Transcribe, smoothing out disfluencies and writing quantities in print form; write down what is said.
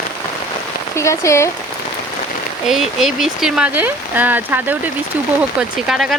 ঠিক আছে, এই বৃষ্টির মাঝে ছাদে উঠে বৃষ্টি উপভোগ করছি। কারা কারা।